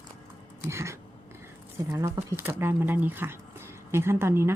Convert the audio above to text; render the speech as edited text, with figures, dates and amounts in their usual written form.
นี่ค่ะ เสร็จแล้วเราก็พลิกกลับด้านมาด้านนี้ค่ะ ในขั้นตอนนี้นะ